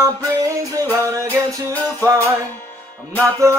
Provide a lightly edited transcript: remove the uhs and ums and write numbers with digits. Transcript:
Brings me round again to find I'm not the